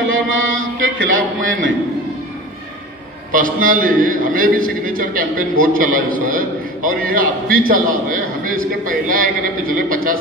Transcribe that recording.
चलाना के खिलाफ मैं नहीं। पर्सनली हमें भी सिग्नेचर कैंपेन बहुत चला है और ये अब भी चला रहे हैं। हमें इसके पहला है कि पिछले 50।